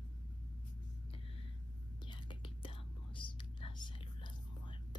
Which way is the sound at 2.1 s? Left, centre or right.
Centre.